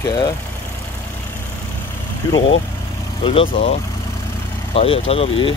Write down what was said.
이렇게 뒤로 돌려서 아예 작업이.